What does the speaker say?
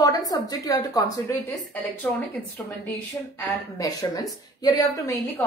Important subject you have to concentrate is electronic instrumentation and measurements. Here you have to mainly